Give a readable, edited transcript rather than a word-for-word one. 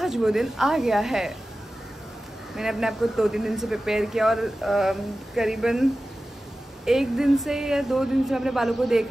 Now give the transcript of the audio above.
आज वो दिन आ गया है। मैंने अपने आप को 2-3 दिन से प्रिपेयर किया और करीबन एक दिन से या 2 दिन से अपने बालों को देख।